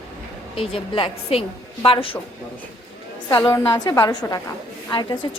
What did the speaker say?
এই যে black same 1200, salwar না আছে 1200 টাকা। আর এটা হচ্ছে।